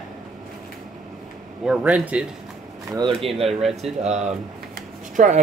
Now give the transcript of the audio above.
Or rented. Another game that I rented. Let's try.